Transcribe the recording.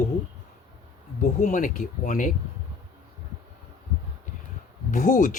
বহু, বহু মানে কি অনেক। ভুজ।